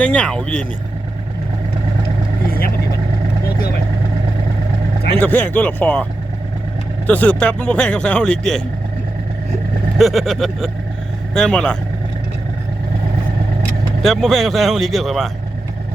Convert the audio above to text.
ยังเหงาอยู่ดีนี่ พี่ยับมาพี่มันโบเครื่องไป มันก็แพงตัวละพอ จะซื้อแป๊บมันบ่แพงกับสายเฮาลิกเด้ แม่นบ่ล่ะแป๊บบ่แพงกับสายเฮาลิกเด้ข่อยว่า